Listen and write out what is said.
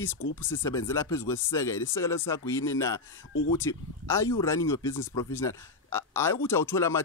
Isigubhu sisebenzela phezu kwesisekelo. Isisekelo sakho yini na? Ukuthi are you running your business professional? Hayi ukuthi awuthola ama.